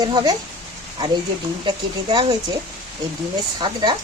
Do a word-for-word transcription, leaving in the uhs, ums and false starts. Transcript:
হবে। আর এই যে ডিমটা কেটে দেওয়া হয়েছে, এই ডিমের স্বাদটা।